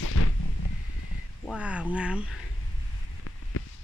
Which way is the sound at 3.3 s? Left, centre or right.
Left.